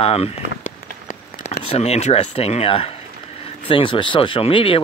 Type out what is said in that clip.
Some interesting things with social media.